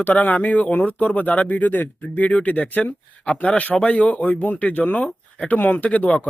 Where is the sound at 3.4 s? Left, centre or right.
Left.